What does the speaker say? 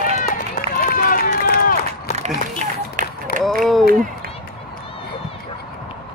Oh.